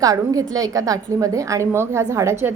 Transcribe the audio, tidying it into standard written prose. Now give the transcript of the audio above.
काढून घेतल्या एका ताटलीमध्ये आणि मग ह्या झाडाची.